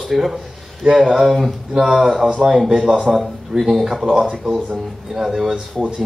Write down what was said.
Do, haven't they? Yeah, you know, I was lying in bed last night reading a couple of articles, and you know, there was 14.